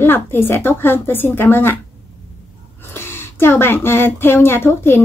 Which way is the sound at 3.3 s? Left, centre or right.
Left.